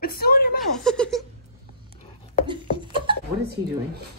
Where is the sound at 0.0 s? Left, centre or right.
Left.